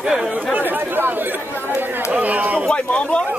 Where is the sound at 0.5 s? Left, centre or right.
Right.